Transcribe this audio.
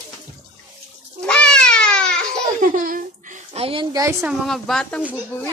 Ayan guys, sa mga batang bubuwi.